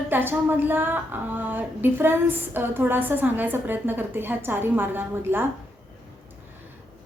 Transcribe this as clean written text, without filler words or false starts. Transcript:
त्याच्यामधला डिफरन्स थोडासा सांगायचा प्रयत्न करते ह्या चारही मार्गांमधला.